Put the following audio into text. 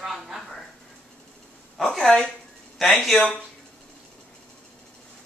Wrong number. Okay. Thank you.